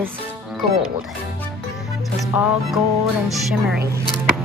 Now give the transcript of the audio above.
Gold. So it's all gold and shimmery.